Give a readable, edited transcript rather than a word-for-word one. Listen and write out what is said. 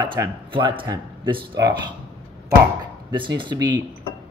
10. Flat 10. This, oh, fuck. This needs to be.